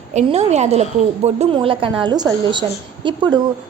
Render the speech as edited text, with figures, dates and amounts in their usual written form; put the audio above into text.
ఎన్నో వ్యాధులకు బొడ్డు మూలకణాలు సొల్యూషన్. ఇప్పుడు.